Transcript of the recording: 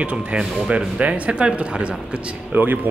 좀 된 오베르인데 색깔부터 다르잖아, 그치? 여기.